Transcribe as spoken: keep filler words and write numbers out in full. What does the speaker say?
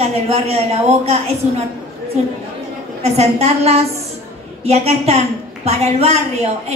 Del barrio de La Boca, es un honor presentarlas y acá están para el barrio.